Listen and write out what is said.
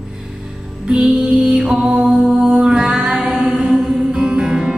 Be alright.